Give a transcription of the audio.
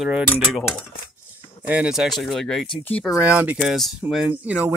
The road and dig a hole. And it's actually really great to keep around because when, you know,